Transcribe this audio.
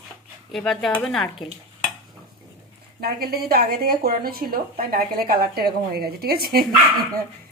এবার দেওয়া হবে নারকেল। নারকেলটা যেহেতু আগে থেকে কোরানো ছিল, তাই নারকেলের কালারটা এরকম হয়ে গেছে, ঠিক আছে।